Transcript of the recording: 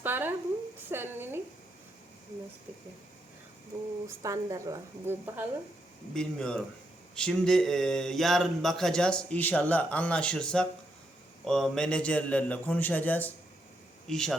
Para bu sen ini? Nasıl peki? Bu standar lah. Bu pahalı? Bilmiyorum. Şimdi yarın bakacağız. İnşallah anlaşırsak o menajerlerle konuşacağız. İnşallah.